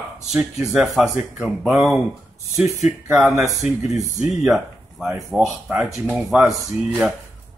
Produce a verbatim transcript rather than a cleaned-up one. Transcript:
Se quiser fazer cambão, se ficar nessa ingresia, vai voltar de mão vazia.